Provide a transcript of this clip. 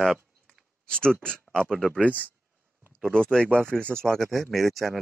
Have stood up on the bridge. तो दोस्तों, एक बार फिर से स्वागत है मेरे चैनल।